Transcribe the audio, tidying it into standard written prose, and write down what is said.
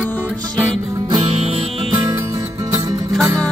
Ocean wheels. Come on.